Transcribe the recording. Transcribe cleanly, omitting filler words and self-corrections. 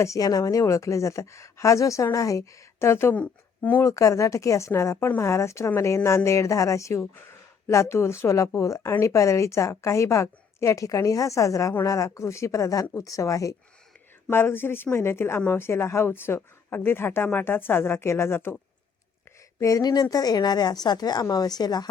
या नावाने ओळखले जातं. हा जो सण आहे तर तो मूळ कर्नाटकी असणारा, पण महाराष्ट्रामध्ये नांदेड, धाराशिव, लातूर, सोलापूर आणि परळीचा काही भाग या ठिकाणी हा साजरा होणारा कृषीप्रधान उत्सव आहे. मार्गशीर्ष महिन्यातील अमावस्येला हा उत्सव अगदी थाटामाटात साजरा केला जातो. पेरणीनंतर येणाऱ्या सातव्या अमावस्येला.